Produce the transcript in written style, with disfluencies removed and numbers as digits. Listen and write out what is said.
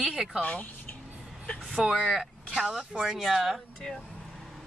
Vehicle for California.